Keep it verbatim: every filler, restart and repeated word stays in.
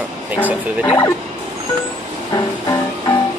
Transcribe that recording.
Thanks up for the video.